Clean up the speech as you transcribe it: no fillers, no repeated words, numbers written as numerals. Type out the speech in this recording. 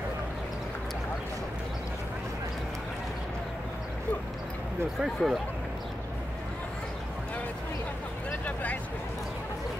You got a Frankfurter. You're gonna drop your ice cream.